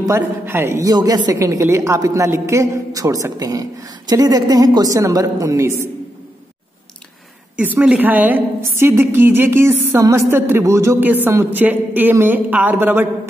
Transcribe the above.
पर है। ये हो गया सेकंड के लिए, आप इतना लिख के छोड़ सकते हैं। चलिए देखते हैं क्वेश्चन नंबर 19। इसमें लिखा है सिद्ध कीजिए कि समस्त त्रिभुजों के समुच्चय ए में आर बराबर।